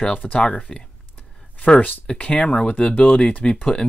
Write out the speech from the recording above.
Trail photography. First, a camera with the ability to be put in